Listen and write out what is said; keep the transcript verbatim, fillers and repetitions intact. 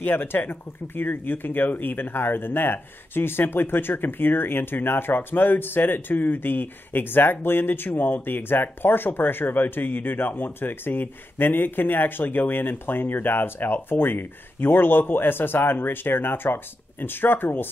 You have a technical computer, you can go even higher than that. So you simply put your computer into nitrox mode, set it to the exact blend that you want, the exact partial pressure of O two you do not want to exceed, then it can actually go in and plan your dives out for you. Your local S S I Enriched Air Nitrox instructor will